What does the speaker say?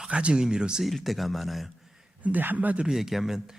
가지 의미로 쓰일 때가 많아요. 근데 한마디로 얘기하면